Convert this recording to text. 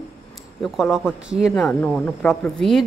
Eu coloco aqui no próprio vídeo.